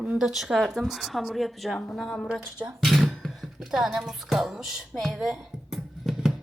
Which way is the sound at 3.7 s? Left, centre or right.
Centre.